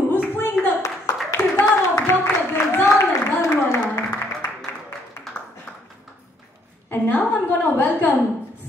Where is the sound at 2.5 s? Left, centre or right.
Left.